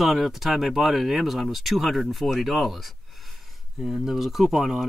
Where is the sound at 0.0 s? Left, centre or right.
Centre.